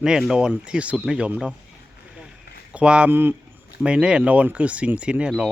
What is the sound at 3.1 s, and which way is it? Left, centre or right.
Speech, right.